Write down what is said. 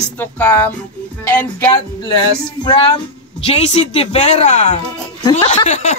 To come and God bless from JC De Vera.